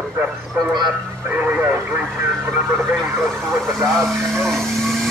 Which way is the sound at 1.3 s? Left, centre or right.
Right.